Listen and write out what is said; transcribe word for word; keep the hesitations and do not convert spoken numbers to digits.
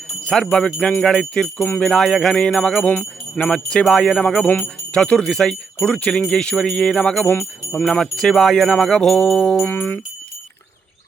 சர்வ விக்னங்களை தீர்க்கும் விநாயகனே நமகவும் நமச்சிவாய நமகவும். சதுர்திசை குளிர்ச்சிலிங்கேஸ்வரியே நமகவும் ஓம் நமச்சிவாய நமகவோம்.